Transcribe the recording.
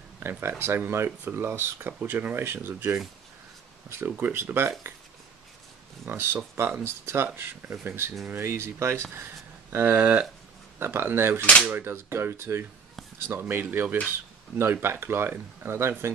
In fact, same remote for the last couple of generations of Djoon. Nice little grips at the back, nice soft buttons to touch, everything's in an easy place. That button there, which is 0, does go to. It's not immediately obvious. No backlighting, and I don't think